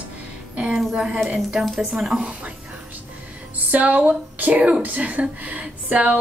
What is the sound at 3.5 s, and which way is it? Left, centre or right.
Speech, right.